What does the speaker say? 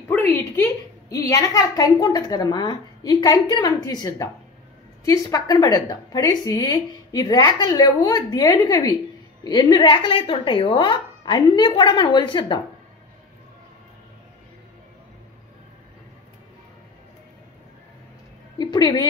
ఇప్పుడు వీటికి ఈ వెనకాల కంకి ఉంటుంది కదమ్మా, ఈ కంకిని మనం తీసేద్దాం. తీసి పక్కన పడేద్దాం. పడేసి ఈ రేకలు లేవు దేనికవి ఎన్ని రేకలు అయితే ఉంటాయో అన్నీ కూడా మనం ఒలిచేద్దాం. ఇప్పుడు ఇవి